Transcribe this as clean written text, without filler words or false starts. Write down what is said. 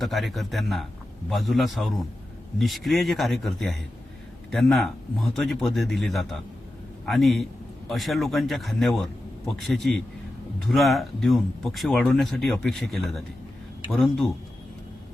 कार्यकर्त्यांना बाजूला सावरून निष्क्रिय जे कार्यकर्ते आहेत त्यांना महत्त्वाची पदे दिली जातात आणि अशा लोकांच्या खांद्यावर पक्षाची धुरा देऊन पक्ष वाढवण्यासाठी अपेक्षा केल्या जाते. परंतु